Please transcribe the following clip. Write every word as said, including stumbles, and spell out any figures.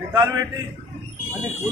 ముఠాలు పెట్టి అన్ని.